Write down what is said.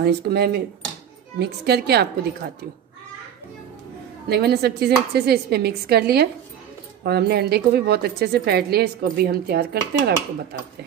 इसको मैं मिक्स करके आपको दिखाती हूँ। देखिए मैंने सब चीज़ें अच्छे से इसमें मिक्स कर लिया है और हमने अंडे को भी बहुत अच्छे से फेंट लिया। इसको अभी हम तैयार करते हैं और आपको बताते हैं।